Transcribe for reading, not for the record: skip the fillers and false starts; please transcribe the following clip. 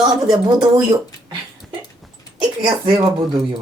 Добре, будую. І красиво будую.